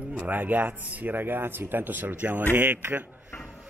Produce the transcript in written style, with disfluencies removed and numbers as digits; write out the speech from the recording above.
Ragazzi, ragazzi, intanto salutiamo Nick.